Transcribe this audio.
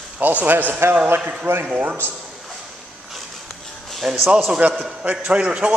Also has the power electric running boards. And it's also got the trailer tow.